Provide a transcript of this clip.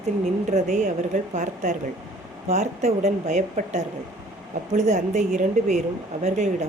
நின்றதை அவர்கள் பார்த்தார்கள். பார்த்தவுடன் பயப்பட்டார்கள். அப்பொழுது அந்த இரண்டு பேரும் அவர்களிடம்.